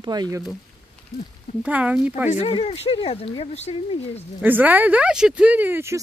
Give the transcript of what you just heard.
Поеду. Да, не поеду. А в Израиле вообще рядом, я бы все время ездила. Израиль, да, 4 часа.